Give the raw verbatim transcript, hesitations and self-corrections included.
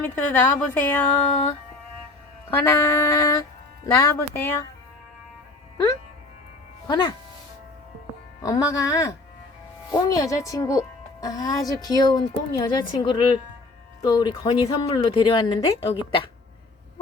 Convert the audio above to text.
밑에도 나와보세요. 건아, 나와보세요. 응? 건아, 엄마가 꽁이 여자친구, 아주 귀여운 꽁이 여자친구를 또 우리 건이 선물로 데려왔는데 여기 있다.